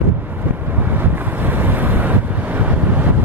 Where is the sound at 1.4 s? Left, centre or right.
Right.